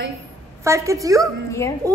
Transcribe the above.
Five kids, you? Yeah.